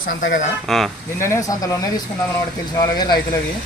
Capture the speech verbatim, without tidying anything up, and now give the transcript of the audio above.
సంత కదా, ఆ. నిన్ననే సంతలోనే తీసుకున్నాం అనమాట, తెలిసిన వాళ్ళవి, రైతులవి.